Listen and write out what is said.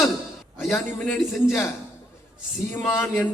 ஐயா, நீ முன்னாடி செஞ்ச சீமான்.